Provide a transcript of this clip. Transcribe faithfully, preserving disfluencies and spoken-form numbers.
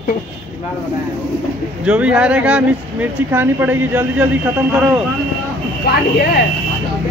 जो भी हारेगा मिर्ची खानी पड़ेगी, जल्दी जल्दी खत्म करो। पानी है।